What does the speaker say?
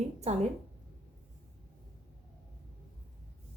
चालेल.